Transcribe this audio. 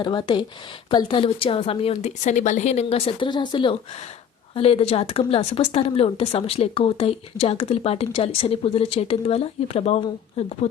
తర్వాతే ఫలితాలు వచ్చే సమయం ఉంది. శని బలహీనంగా శత్రురాశిలో లేదా జాతకంలో అశుభ స్థానంలో ఉంటే సమస్యలు ఎక్కువ అవుతాయి. జాగ్రత్తలు పాటించాలి. శని పూజలు చేయటం ద్వారా ఈ ప్రభావం తగ్గిపోతుంది.